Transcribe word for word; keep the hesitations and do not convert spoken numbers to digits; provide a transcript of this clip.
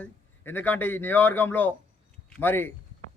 ఎందుకంటే ఈ నియోజకవర్గంలో మరి.